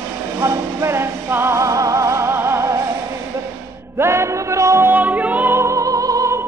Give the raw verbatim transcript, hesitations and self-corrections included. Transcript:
Hundred and five. Then look at all your.